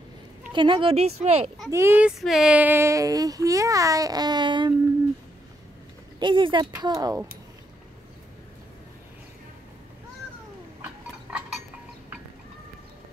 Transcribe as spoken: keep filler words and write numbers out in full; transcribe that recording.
Can I go this way? This way. Here I am. This is a pole.